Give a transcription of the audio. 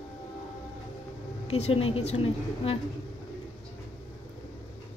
কিছু নেই, কিছু নেই, হ্যাঁ।